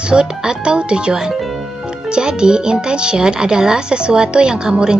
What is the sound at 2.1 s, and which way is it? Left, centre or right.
Speech, right.